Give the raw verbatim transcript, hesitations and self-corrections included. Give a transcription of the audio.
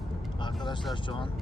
Arkadaşlar, şu an